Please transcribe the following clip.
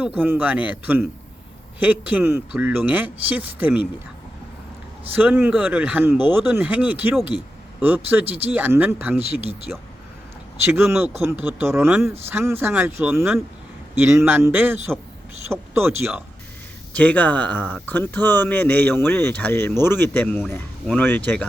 공간에 둔 해킹 불능의 시스템입니다. 선거를 한 모든 행위 기록이 없어지지 않는 방식이지요. 지금의 컴퓨터로는 상상할 수 없는 1만 배 속도지요. 제가 퀀텀의 내용을 잘 모르기 때문에 오늘 제가